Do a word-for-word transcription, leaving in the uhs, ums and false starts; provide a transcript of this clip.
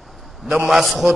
د ماسخوتن.